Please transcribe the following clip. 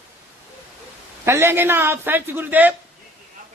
कर लेंगे ना आप सर्च गुरुदेव?